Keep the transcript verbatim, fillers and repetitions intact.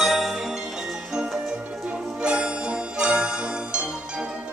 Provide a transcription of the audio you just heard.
(no speech)